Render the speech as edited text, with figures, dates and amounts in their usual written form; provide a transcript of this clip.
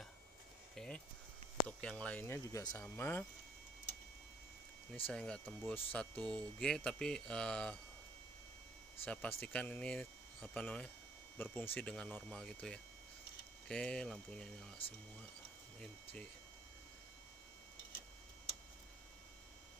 Oke, untuk yang lainnya juga sama. Ini saya nggak tembus 1G, tapi saya pastikan ini apa namanya berfungsi dengan normal gitu ya. Oke, lampunya nyala semua. Inti.